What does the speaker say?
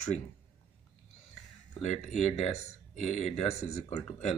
String. Let A dash A dash is equal to L.